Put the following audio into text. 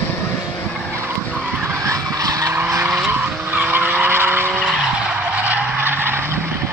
(no speech)